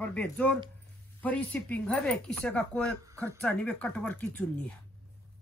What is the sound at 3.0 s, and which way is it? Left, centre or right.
Speech, centre.